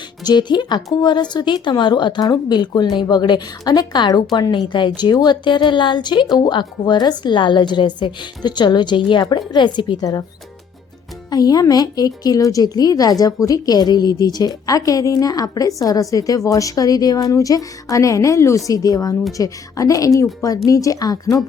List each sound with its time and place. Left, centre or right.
0.3 s a woman's voice: left
3.6 s a woman's voice: left
9.5 s a woman's voice: left
10.0 s a woman's voice: left
11.3 s a woman's voice: left